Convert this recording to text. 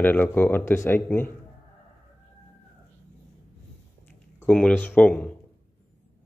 Ada logo Ortus X ini. Cumulus Foam.